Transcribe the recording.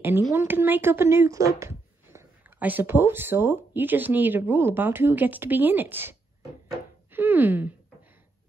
Anyone can make up a new club? I suppose so. You just need a rule about who gets to be in it.